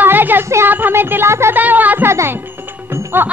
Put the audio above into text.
रहे जब से आप हमें दिलासा दें और आशा दें। और।